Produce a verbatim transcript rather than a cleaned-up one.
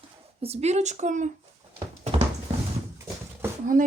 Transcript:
З бірочками. Вони.